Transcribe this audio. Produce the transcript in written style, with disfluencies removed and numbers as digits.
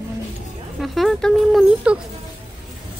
Ajá, están bien bonitos.